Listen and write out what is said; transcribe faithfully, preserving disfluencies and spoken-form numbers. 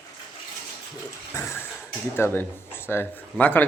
ગીતાબેન સાહેબ માખણ.